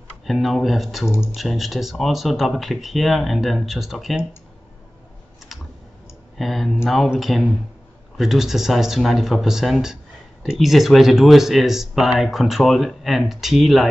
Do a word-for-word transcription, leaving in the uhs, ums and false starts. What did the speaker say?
And now we have to change this also, double click here and then just okay. And now we can reduce the size to ninety-four percent. The easiest way to do this is by Control and T, like.